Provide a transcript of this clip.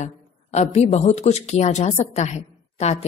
अब भी बहुत कुछ किया जा सकता है। तात्या।